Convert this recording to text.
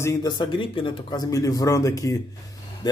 Dessa gripe, né? Tô quase me livrando aqui.